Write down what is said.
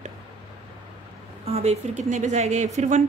हाँ भाई, फिर कितने बजाए गए? फिर 1।